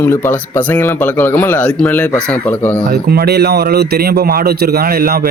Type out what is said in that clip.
உங்களுக்கு பசங்கெல்லாம் பழக்க வழக்கமா இல்லை அதுக்கு மேலே பசங்க பழக்க வழக்கம்? அதுக்கு முன்னாடி எல்லாம் ஓரளவு தெரியும். இப்போ மாடு வச்சிருக்கனால எல்லாம்.